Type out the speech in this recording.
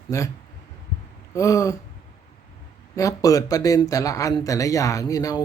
นะ นะเปิดประเด็นแต่ละอันแต่ละอย่างนี่นะ